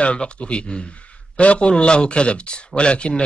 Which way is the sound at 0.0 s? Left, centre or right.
Left.